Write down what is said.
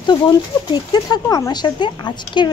তো বন্ধুরা, দেখতে থাকো আমার সাথে আজকের।